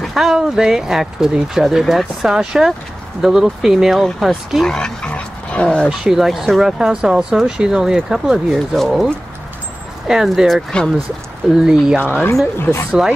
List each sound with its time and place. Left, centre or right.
0.0 s speech: centre
4.6 s speech: centre
5.9 s speech: centre
12.0 s speech: left
13.0 s speech: centre